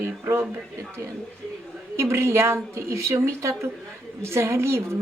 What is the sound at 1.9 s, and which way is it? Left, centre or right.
Speech, right.